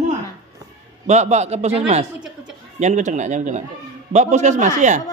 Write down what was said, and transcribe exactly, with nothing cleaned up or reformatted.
Bawa, bawa ke puskesmas. Jangan kucek, nak, jangan kucek, nak. Bawa puskesmas ya.